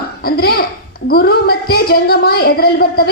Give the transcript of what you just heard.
ಅಂದ್ರೆ ಗುರು ಮತ್ತೆ ಜಂಗಮ ಎದರಲ್ಲಿ ಬರ್ತವೆ?